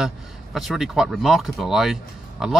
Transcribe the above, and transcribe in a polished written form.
really quite remarkable. I